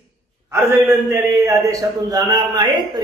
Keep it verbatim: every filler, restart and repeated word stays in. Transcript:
अर्ज विनंती या देशातून जाणार नाही.